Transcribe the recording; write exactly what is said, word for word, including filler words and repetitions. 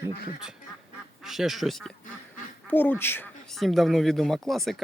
Ну, тут ще щось є. Поруч всім давно відома класика.